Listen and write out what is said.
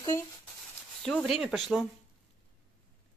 Все, время пошло.